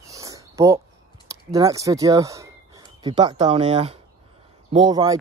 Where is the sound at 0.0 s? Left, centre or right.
Centre.